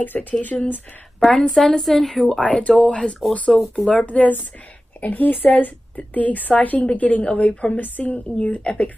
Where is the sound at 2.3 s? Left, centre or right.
Left.